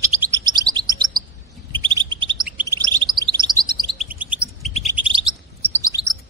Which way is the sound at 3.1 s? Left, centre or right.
Centre.